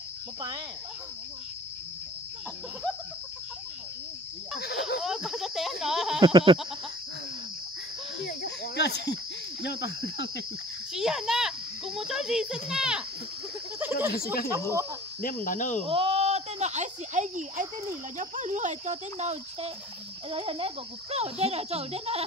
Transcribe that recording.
Một bài. Ôi, có cái tên rồi. Chỉ là nè, cũng muốn cho gì xin nè. Đem mình nữa. Ô, tên nó ai xì ai gì ai tên gì là nhau bao nhiêu cho tên nào che. Là hiện nay của cụ bao đây là cho đây là.